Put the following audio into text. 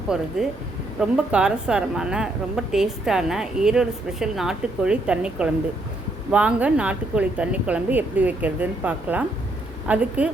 போகிறது ரொம்ப காரசாரமான ரொம்ப டேஸ்ட்டான ஈரோடு ஸ்பெஷல் நாட்டுக்கோழி தண்ணி குழம்பு. வாங்க, நாட்டுக்கோழி தண்ணி குழம்பு எப்படி வைக்கிறதுன்னு பார்க்கலாம். அதுக்கு